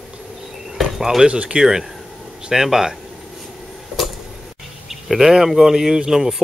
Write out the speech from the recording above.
While this is curing, stand by. Today I'm going to use number